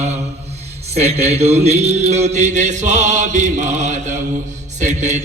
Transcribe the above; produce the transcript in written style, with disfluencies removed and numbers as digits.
ಸೆಟೆದು ನಿಲ್ಲುತ್ತಿದೆ ಸ್ವಾಭಿಮಾನವು ಸೆಟೆದು.